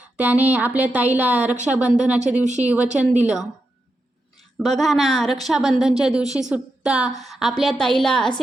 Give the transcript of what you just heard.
त्याने आपल्या ताईला रक्षाबंधनाच्या दिवशी वचन दिलं. बघा ना, रक्षाबंधनच्या दिवशी सुद्धा आपल्या ताईला असे.